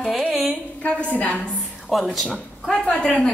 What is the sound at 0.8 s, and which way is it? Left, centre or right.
Speech, left.